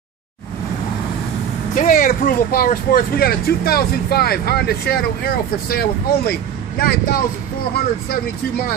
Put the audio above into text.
Today at Approval Powersports, we got a 2005 Honda Shadow Aero for sale with only 9,472 miles.